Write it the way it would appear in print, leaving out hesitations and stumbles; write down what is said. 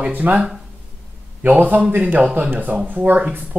나오겠지만 여성들인데 어떤 여성? Who are exposed.